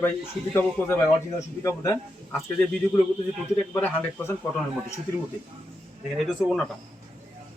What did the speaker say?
ভাই সুতি কাপড় কোথায় ভাই, অরিজিনাল সুতি কাপড় দেন। আজকে যে ভিডিওগুলো করতেছি প্রতিটা একবারে 100% কটনের মধ্যে, সুতির মধ্যে। দেখেন এটা হচ্ছে ওনাটা।